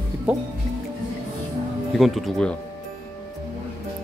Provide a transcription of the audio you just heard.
이뻐? 이건 또 누구야?